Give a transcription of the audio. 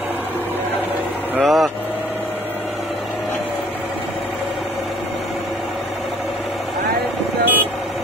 हाँ।